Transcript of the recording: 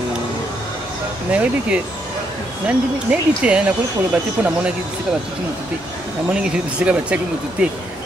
Nayebi ke nayebi te, nakoki koloba te mpo namonaki bisika batuti motu te, namonaki bisika batiaki motu te.